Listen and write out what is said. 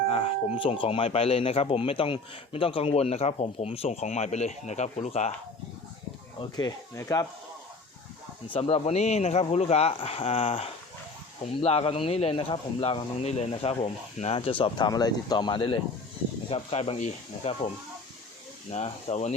ผมส่งของใหม่ไปเลยนะครับ ผมไม่ต้องกังวลนะครับ ผมส่งของใหม่ไปเลยนะครับคุณลูกค้า โอเคนะครับ สำหรับวันนี้นะครับคุณลูกค้า ผมลากันตรงนี้เลยนะครับ ผมลากันตรงนี้เลยนะครับ ผมนะจะสอบถามอะไรติดต่อมาได้เลย นะครับค่ายบางอีนะครับผม นะแต่วันนี้